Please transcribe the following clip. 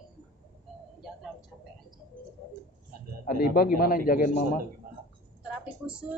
Jangan terlalu capek aja. Ada Iba gimana yang jagain mama? Terapi khusus.